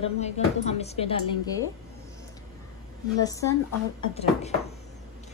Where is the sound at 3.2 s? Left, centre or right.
Centre.